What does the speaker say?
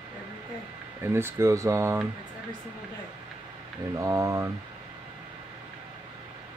Every day. And this goes on. It's every single day. And on.